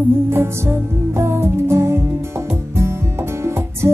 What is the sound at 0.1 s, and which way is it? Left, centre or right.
Music, right.